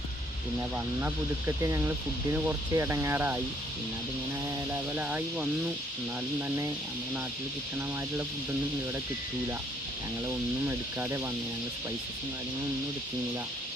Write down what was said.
പിന്നെ വന്ന പുതുക്കത്തെ ഞങ്ങൾ ഫുഡിന് കുറച്ച് ഇടങ്ങേറായി. പിന്നെ അതിങ്ങനെ ലെവലായി വന്നു. എന്നാലും തന്നെ നമ്മുടെ നാട്ടിൽ കിട്ടണമാതിരിയുള്ള ഫുഡൊന്നും ഇവിടെ കിട്ടൂല. ഞങ്ങൾ ഒന്നും എടുക്കാതെ വന്നു. ഞങ്ങൾ സ്പൈസസും കാര്യങ്ങളും ഒന്നും എടുത്തില്ല.